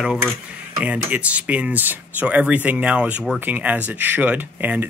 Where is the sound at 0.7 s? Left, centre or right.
Centre.